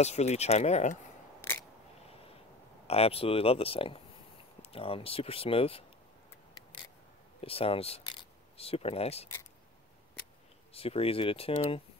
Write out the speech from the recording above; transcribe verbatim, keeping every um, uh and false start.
As for the Chimera, I absolutely love this thing. Um, super smooth. It sounds super nice. Super easy to tune.